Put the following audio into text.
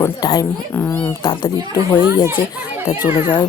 Time তাড়াতাড়ি একটু হয়েই গেছে, তা চলে যাওয়াই।